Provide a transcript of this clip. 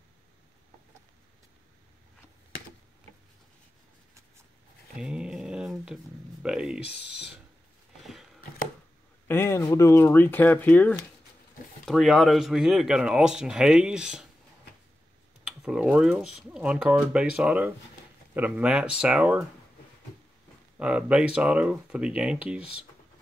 And base. And we'll do a little recap here. Three autos we hit. Got an Austin Hays for the Orioles, on-card base auto. Got a Matt Sauer base auto for the Yankees.